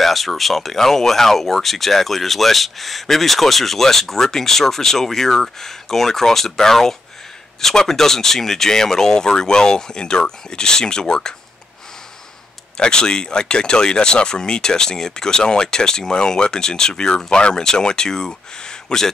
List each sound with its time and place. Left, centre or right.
0.0 s speech: centre
12.7 s speech: centre